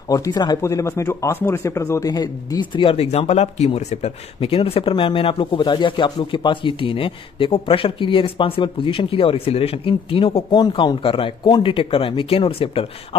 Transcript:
और तीसरा हाइपोथैलेमस में जो ऑस्मो रिसेप्टर्स होते हैं। These three are the example of chemoreceptor. Mechanoreceptor में मैंने आप लोग को बता दिया कि आप लोग के पास ये तीन है। देखो, प्रेशर के लिए रिस्पॉन्सिबल, पोजीशन के लिए और एक्सेलरेशन, इन तीनों को कौन काउंट कर रहा है, कौन डिटेक्ट कर रहा है? Mechano receptor.